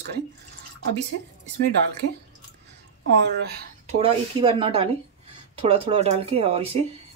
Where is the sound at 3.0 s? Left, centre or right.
Right.